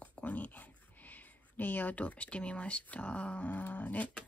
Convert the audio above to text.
ここにレイアウトしてみました。で、